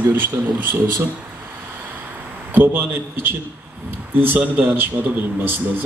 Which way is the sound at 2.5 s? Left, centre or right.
Right.